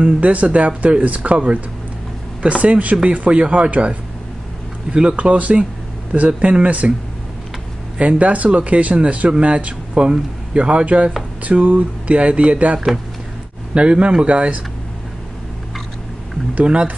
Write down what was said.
This adapter is covered. The same should be for your hard drive. If you look closely, there's a pin missing, and that's the location that should match from your hard drive to the adapter. Now remember guys, do not